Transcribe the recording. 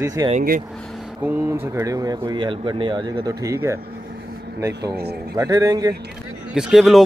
से आएंगे, कौन से खड़े हुए हैं, कोई हेल्प करने आ जाएगा तो ठीक है, नहीं तो बैठे रहेंगे। किसके व्लॉग?